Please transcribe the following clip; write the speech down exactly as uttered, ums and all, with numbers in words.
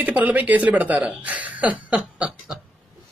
పరులపై కేసులు పెడతారా?